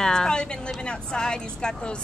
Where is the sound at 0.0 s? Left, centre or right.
Centre.